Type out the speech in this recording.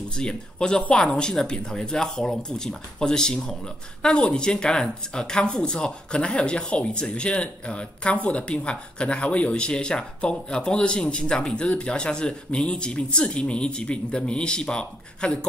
织炎，或者化脓性的扁桃炎，就在喉咙附近嘛，或者猩红热。那如果你今天感染康复之后，可能还有一些后遗症，有些人康复的病患可能还会有一些像风湿性心脏病，这是比较像是免疫疾病、自体免疫疾病，你的免疫细胞开始攻。